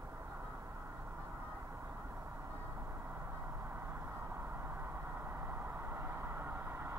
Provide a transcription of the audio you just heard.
(no speech)